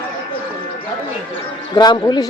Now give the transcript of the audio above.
Gram police.